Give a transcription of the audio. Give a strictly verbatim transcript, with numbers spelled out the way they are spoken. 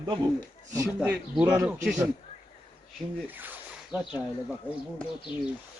Da bu. Şimdi Buranın Şimdi, şimdi kaç aile bak e, burada oturuyoruz.